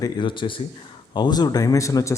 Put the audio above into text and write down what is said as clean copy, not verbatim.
ఇది వచ్చేసి house dimension వచ్చేసి.